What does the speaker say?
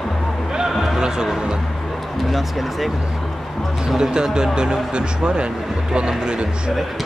Ambulans yok orada. Ambulans geleseye kadar. Şurada bir tane dönüş var ya, yani otobandan buraya dönüş. Evet.